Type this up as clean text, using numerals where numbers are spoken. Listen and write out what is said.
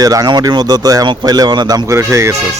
রাঙামাটির মধ্যে তো হ্যামক পাইলে মানে দাম করে খেয়ে গেছে।